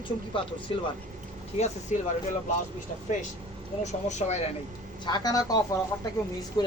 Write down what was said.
চুমকি পাথর সিলভার, ঠিক আছে, সিলভার। এটা হলো ব্লাউজ পিসটা ফ্রেশ, কোনো সমস্যা বাইরে নেই। ঝাঁকানাকা অফার, অফারটা কেউ মিস করে।